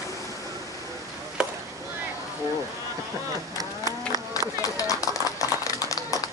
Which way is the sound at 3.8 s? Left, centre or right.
Left.